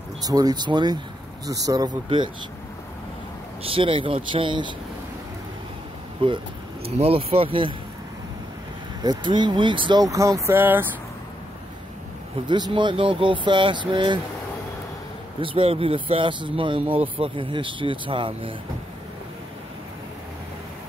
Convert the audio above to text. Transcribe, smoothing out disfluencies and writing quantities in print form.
2020 is a son of a bitch. Shit ain't gonna change. But motherfucking, if 3 weeks don't come fast, if this month don't go fast, man, this better be the fastest month in motherfucking history of time, man.